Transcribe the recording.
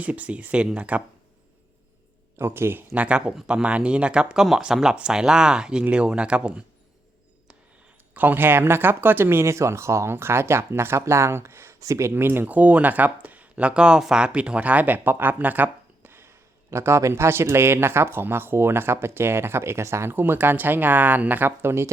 24 เซนนะครับ โอเคนะครับผมประมาณนี้นะครับก็เหมาะสำหรับสายล่ายิงเร็วนะครับผม ของแถมนะครับก็จะมีในส่วนของขาจับนะครับราง 11 มิล1คู่นะครับ แล้วก็ฝาปิดหัวท้ายแบบ pop-up นะครับ แล้วก็เป็นผ้าเช็ดเลนนะครับของมาโคนะครับประแจนะครับ เอกสารคู่มือการใช้งานนะครับ ตัวนี้จะ